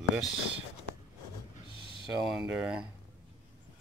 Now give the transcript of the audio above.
This cylinder.